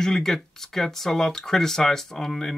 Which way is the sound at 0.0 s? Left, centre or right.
Centre.